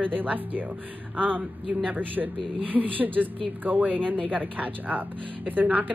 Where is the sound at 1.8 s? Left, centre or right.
Right.